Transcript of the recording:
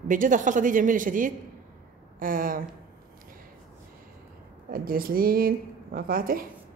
بجد الخلطة دي جميلة شديد. الجلسلين ما فاتح.